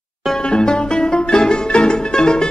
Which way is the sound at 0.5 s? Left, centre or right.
Left.